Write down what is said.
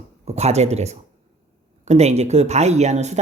그 과제들에서. 근데 이제 그 by 이하는 수단.